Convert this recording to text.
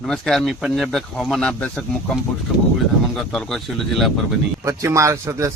नमस्कार, मी पंजाब डख हवामान अभ्यासक, मुक्काम पोस्ट गोगळी, धामणगाव, तालुका सेलू, जिल्हा परभणी. पश्चिम महाराष्ट्रातल्या.